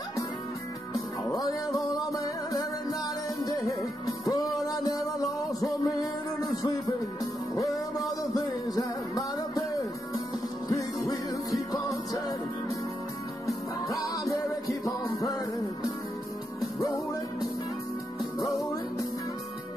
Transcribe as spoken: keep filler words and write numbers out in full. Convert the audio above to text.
I'm working for the man every night and day, but I never lost one minute of sleeping. Where about the things that might have been? Big wheel keep on turning, Proud Mary keep on burning, rolling, rolling.